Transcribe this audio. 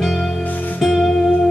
(no speech)